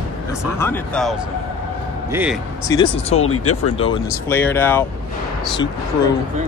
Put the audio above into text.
That's 100,000. Yeah. See, this is totally different though, and it's flared out, Supercrew.